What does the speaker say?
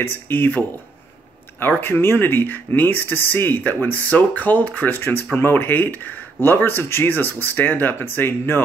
It's evil. Our community needs to see that when so-called Christians promote hate, lovers of Jesus will stand up and say, no.